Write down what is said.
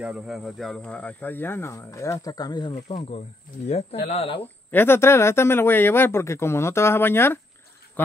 Diablos, esos diablos, está llena. Esta camisa me pongo. ¿Y esta? ¿Del lado del agua? Esta tráela, esta me la voy a llevar porque como no te vas a bañar.